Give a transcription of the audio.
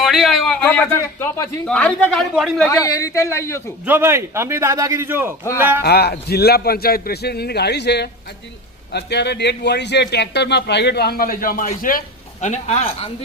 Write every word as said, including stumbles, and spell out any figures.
Body આવ્યો અહીંયા આગળ. તો પછી આ રીતે ગાડી બોડી લઈ જાય. હા, એ રીતે લઈ ગયો છું. જો ભાઈ, આમની દાદાગીરી જો ખુલ્લા. આ જિલ્લા પંચાયત પ્રેસિડેન્ટની ગાડી છે. અત્યારે ડેડ બોડી છે, ટ્રેક્ટરમાં, પ્રાઇવેટ વાહનમાં લઈ જવામાં આવી છે અને આ.